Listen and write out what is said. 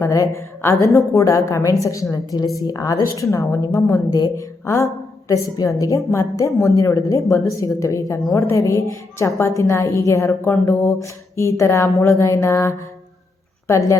ಅಂದರೆ ಅದನ್ನು ಕೂಡ ಕಮೆಂಟ್ ಸೆಕ್ಷನಲ್ಲಿ ತಿಳಿಸಿ. ಆದಷ್ಟು ನಾವು ನಿಮ್ಮ ಮುಂದೆ ಆ ರೆಸಿಪಿಯೊಂದಿಗೆ ಮತ್ತೆ ಮುಂದಿನ ವಿಡಿಯೋದಲ್ಲಿ ಬಂದು ಸಿಗುತ್ತೇವೆ. ಈಗ ನೋಡ್ತಾ ಇರಿ, ಚಪಾತಿನ ಹೀಗೆ ಹರ್ಕೊಂಡು ಈ ಥರ ಮುಳಗಾಯಿನ ಪಲ್ಯ.